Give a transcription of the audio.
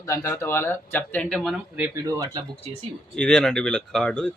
దాని తర్వాత వాళ్ళ చెప్తే అంటే మనం రేపిడో అట్లా బుక్ చేసి ఇవ్వచ్చు. ఇదేనండి వీళ్ళ కార్డు.